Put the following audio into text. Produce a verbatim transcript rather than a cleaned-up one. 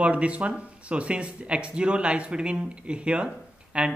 About this one, so since x zero lies between here and